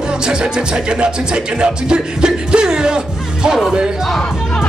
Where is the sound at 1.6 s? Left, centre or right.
Centre.